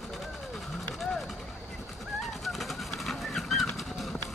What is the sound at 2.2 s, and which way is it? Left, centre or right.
Bird, centre.